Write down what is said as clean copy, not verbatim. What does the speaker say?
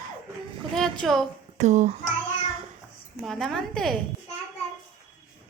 কোথায় যাচ্ছ? তো বাদাম আনতে?